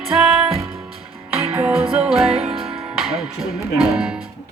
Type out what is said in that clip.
Time he goes away. 아니, 집어넣으면은.